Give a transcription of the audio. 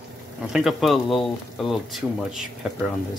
I think I put a little too much pepper on this.